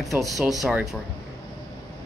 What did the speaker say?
I felt so sorry for him.